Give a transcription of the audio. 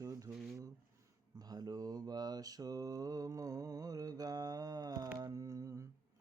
শুধু ভালোবাসো মোর গান।